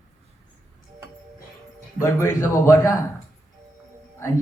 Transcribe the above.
बडबडीचा बोभाटा. आणि.